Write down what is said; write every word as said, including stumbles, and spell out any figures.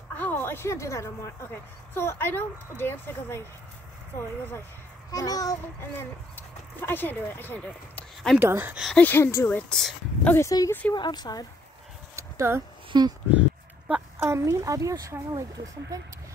Oh, I can't do that no more. Okay, so I don't dance. It goes like, so it goes like, Hello. And then I can't do it. I can't do it. I'm done. I can't do it. Okay, so you can see we're outside. Duh. But um, me and Abby are trying to like do something.